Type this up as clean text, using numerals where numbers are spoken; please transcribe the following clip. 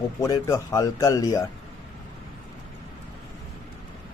ওপরে একটু হালকা লেয়ার।